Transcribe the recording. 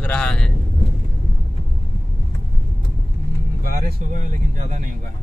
रहा है। बारिश हुआ है लेकिन ज़्यादा नहीं हुआ है।